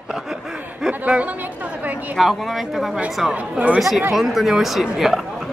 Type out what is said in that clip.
あとお好み焼きとたこ焼き。あ、お好み焼きとたこ焼き、そう。美味しい、本当に美味しい。いや。